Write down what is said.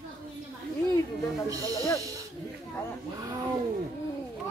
Ih, udah nari. Wow.